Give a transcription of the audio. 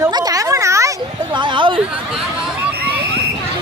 Nó chạy không có nổi. Đứng lại ừ.